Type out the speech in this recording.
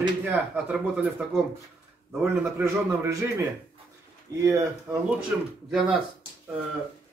3 дня отработали в таком довольно напряженном режиме. И лучшим для нас